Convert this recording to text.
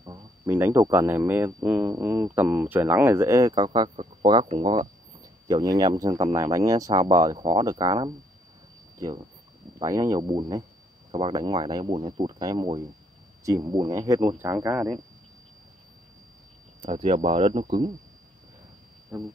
Mình đánh đầu cần này mới tầm trời nắng này dễ có cá khủng có kiểu như anh em trên tầm này đánh xa bờ thì khó được cá lắm, kiểu đánh nó nhiều bùn đấy, các bác đánh ngoài đấy bùn nó tụt cái mồi chìm bùn cái hết luôn tráng cá đấy. Ở rìa bờ đất nó cứng.